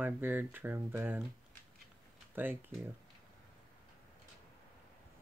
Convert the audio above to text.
My beard trim, Ben. Thank you.